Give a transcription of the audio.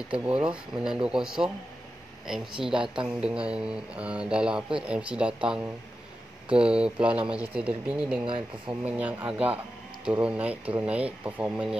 Peterborough menang 2-0. MC datang dengan dalam apa, MC datang ke perlawanan Manchester Derby ni dengan performance yang agak turun naik turun naik, performance.